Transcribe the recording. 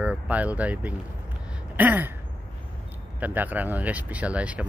Pile diving. Tanda kara nga ga-specialize kami.